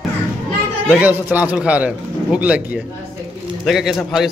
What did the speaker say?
देखिए दोस्तों चनाचूर खा रहे हैं, भूख लग गई है। देखिए कैसा फाड़ी।